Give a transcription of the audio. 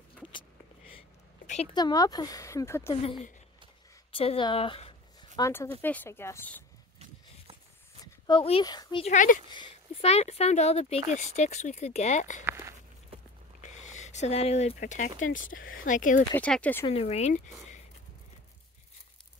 Pick them up and put them onto the base, I guess. But we found all the biggest sticks we could get so that it would protect and like it would protect us from the rain.